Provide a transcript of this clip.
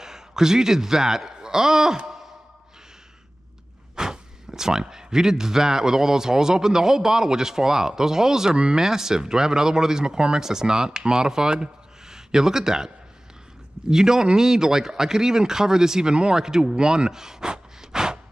Because if you did that, oh, it's fine. If you did that with all those holes open, the whole bottle would just fall out. Those holes are massive. Do I have another one of these McCormick's that's not modified? Yeah, look at that. You don't need, like, I could even cover this even more. I could do one.